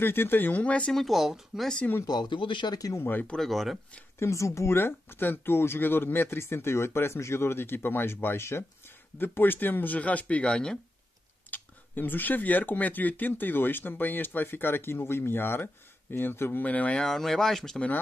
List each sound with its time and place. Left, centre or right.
0.0 s speech: left
0.6 s speech: left
0.9 s speech: centre
3.0 s speech: left
3.3 s speech: centre
4.2 s speech: left
4.7 s speech: left
9.2 s speech: left
9.9 s speech: left
11.5 s speech: left
16.6 s speech: left
16.9 s speech: centre